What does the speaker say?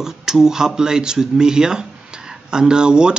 Two Haplites with me here, and what